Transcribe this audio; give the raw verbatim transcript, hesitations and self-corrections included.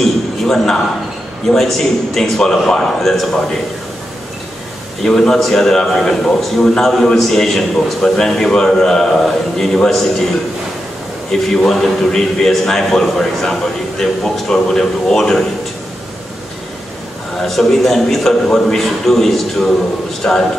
Even now, you might see Things Fall Apart, that's about it. You will not see other African books. You will, now you will see Asian books, but when we were uh, in university, if you wanted to read V S Naipaul, for example, you, the bookstore would have to order it. Uh, so we then, we thought what we should do is to start